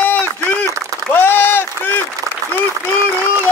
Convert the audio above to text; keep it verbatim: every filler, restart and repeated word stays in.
Özgür basın susturulamaz.